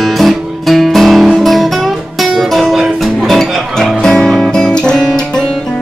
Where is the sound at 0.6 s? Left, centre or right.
Centre.